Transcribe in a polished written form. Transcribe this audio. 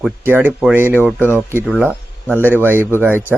കുറ്റ്യാടി പുഴയിലോട്ട് നോക്കിയിട്ടുള്ള നല്ലൊരു വൈബ് കാഴ്ച.